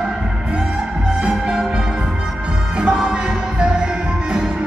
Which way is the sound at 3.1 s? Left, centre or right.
Centre.